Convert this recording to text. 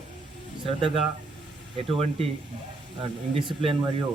శ్రద్ధగా ఎటువంటి ఇండిసిప్లిన్ మరియు.